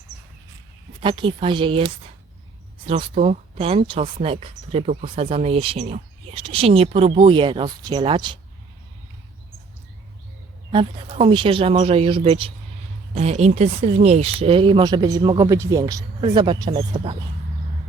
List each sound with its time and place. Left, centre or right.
1.0 s speech: centre
10.7 s speech: right